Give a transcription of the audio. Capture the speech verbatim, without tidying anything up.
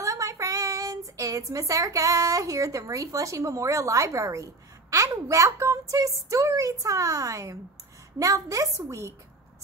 Hello, my friends. It's Miss Erica here at the Marie Flushing Memorial Library, and welcome to Story Time. Now, this week,